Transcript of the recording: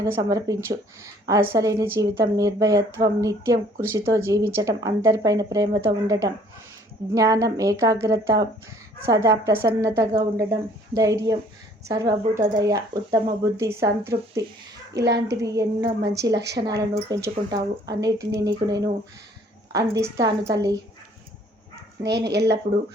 సమర్పించు. అలసలేని జీవితం, నిర్భయత్వం, నిత్యం కృషితో జీవించటం, అందరిపైన ప్రేమతో ఉండటం, జ్ఞానం, ఏకాగ్రత, సదా ప్రసన్నతగా ఉండటం, ధైర్యం, సర్వభూత దయ, ఉత్తమ బుద్ధి, సంతృప్తి ఇలాంటివి ఎన్నో మంచి లక్షణాలను పెంచుకుంటావు. అన్నిటినీ నీకు నేను అందిస్తాను తల్లి. నేను ఎల్లప్పుడూ.